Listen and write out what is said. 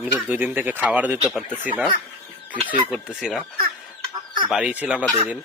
আমি তো 2 দিন থেকে খাবার দিতে পারতেছি না, কিছুই করতেছি না, বাড়ি ছিলাম না 2 দিন।